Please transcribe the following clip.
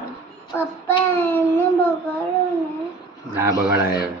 પપ્પા, એને બગાડો ને. ના બગાડાય.